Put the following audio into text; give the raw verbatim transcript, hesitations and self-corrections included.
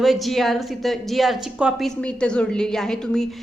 जी R इथं जी आरची copies मी इथं जोडलेली आहे. तुम्ही.